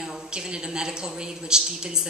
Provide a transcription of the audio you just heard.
given it a medical read, which deepens the